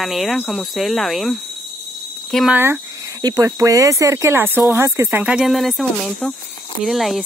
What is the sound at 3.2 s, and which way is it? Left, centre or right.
Speech, right.